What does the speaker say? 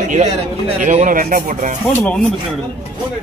இதை ஒன்று ரெண்டா போட்டுறேன். போடலாம், ஒன்றும் பிரச்சனை கிடையாது.